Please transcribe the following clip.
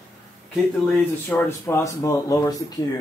Keep the leads as short as possible, it lowers the Q.